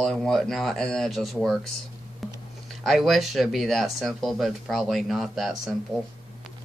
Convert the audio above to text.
And whatnot, and then it just works. I wish it'd be that simple, but it's probably not that simple.